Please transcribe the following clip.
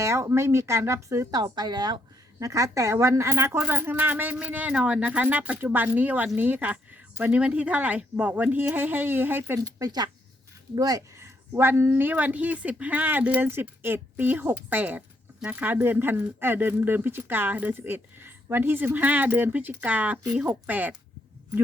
วไม่มีการรับซื้อต่อไปแล้วนะคะ แต่วันอนาคตวันข้างหน้าไม่แน่นอนนะคะณปัจจุบันนี้วันนี้ค่ะ วันนี้วันที่เท่าไหร่บอกวันที่ให้เป็นไปจักษ์ ด้วย วันนี้วันที่15เดือน11ปี68นะคะ เดือนพฤศจิกาเดือน11วันที่15เดือนพฤศจิกาปี68